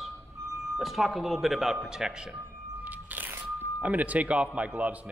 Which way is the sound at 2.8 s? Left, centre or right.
Right.